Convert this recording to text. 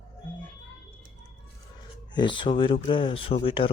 এই ছবির উপরে ছবিটার।